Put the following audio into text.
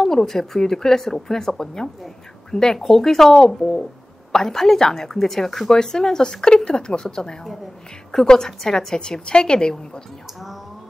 처음으로 제 VOD 클래스를 오픈했었거든요. 네. 근데 거기서 뭐 많이 팔리지 않아요. 근데 제가 그걸 쓰면서 스크립트 같은 거 썼잖아요. 네네네. 그거 자체가 제 지금 책의 내용이거든요. 아.